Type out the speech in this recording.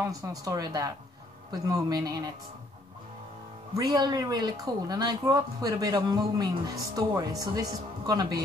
Jansson story there with Moomin in it. Really, really cool. And I grew up with a bit of Moomin story, so this is gonna be